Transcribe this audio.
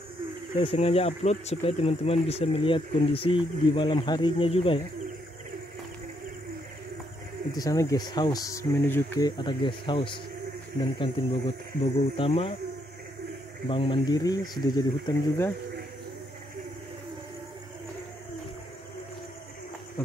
Saya sengaja upload supaya teman-teman bisa melihat kondisi di malam harinya juga ya. Itu sana guest house, menuju ke arah guest house dan kantin Bogo Utama, Bank Mandiri sudah jadi hutan juga.